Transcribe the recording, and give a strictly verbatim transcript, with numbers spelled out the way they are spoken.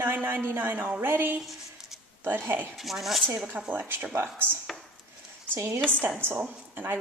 nine ninety-nine already, but hey, why not save a couple extra bucks? So you need a stencil, and I